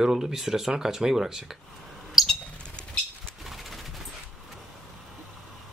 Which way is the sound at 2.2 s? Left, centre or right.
Centre.